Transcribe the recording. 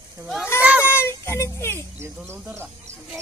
దేంతో తోముతారా?